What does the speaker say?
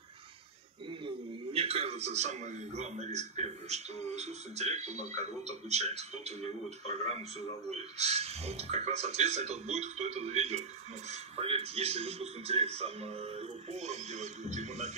Ну, мне кажется, самый главный риск первый, что искусственный интеллект, он от кого-то обучается, кто-то в него эту программу все заводит. Вот как раз ответственный тот будет, кто это заведет. Ну, поверьте, если искусственный интеллект сам его поваром делать будет, ему напишут.